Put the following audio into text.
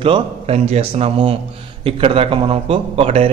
లో రన్ చేస్తున్నాము. ఇక్కడ దాకా మనకు ఒక డైరెక్ట్.